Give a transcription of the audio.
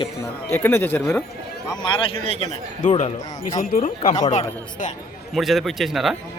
చెప్తున్నారు. ఎక్కడి నుంచి వచ్చారు మీరు? మహారాష్ట్ర. దూడలు. మీ సొంతూరు కంపాడు. మూడు జత ఇచ్చేసినారా?